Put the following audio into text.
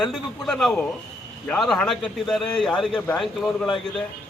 ಎಲ್ರಿಗೂ ಕೂಡ ನಾವು ಯಾರು ಹಣ ಕಟ್ಟಿದ್ದಾರೆ, ಯಾರಿಗೆ ಬ್ಯಾಂಕ್ ಲೋನ್ಗಳಾಗಿದೆ.